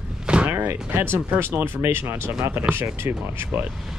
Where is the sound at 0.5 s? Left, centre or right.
Right.